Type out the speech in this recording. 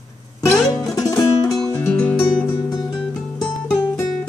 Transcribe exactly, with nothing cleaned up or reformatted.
(no speech)